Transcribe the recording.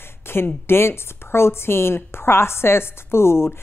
Condensed protein processed food.